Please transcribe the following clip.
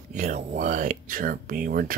Get a white Sharpie. We're